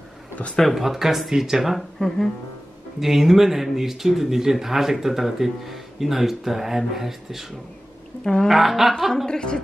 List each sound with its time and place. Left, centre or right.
0.6 s speech: centre
1.8 s speech: centre
3.0 s speech: centre
8.2 s speech: centre
8.5 s speech: centre
9.1 s a woman's voice: centre